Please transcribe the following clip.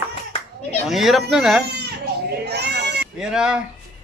Ang hirap nun, ha? Mira.